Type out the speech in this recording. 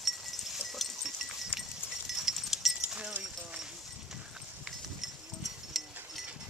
Silly boy.